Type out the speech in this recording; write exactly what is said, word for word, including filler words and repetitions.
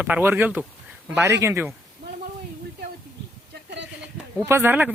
फार वर गेलतो, बारीक आहे त्यो. मळमळ होईल, उलट्या होती, चक्कर येते लय. उपास धरला का?